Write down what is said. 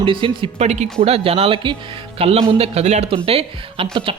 Scenes ఇప్పటికీ కూడా జనాలకి కళ్ళ ముందే కదిలాడుతుంటే అంత.